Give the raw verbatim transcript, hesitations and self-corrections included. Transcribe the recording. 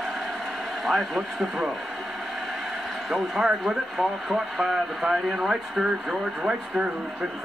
Life looks to throw. Goes hard with it. Ball caught by the tight end Wrightster, George Wrightster, who's been